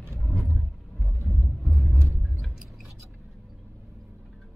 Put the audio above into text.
(no speech)